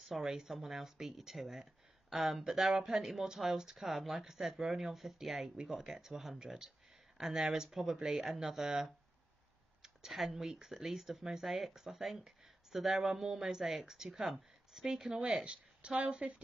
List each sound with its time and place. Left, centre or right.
0.1 s speech: centre
15.1 s speech: right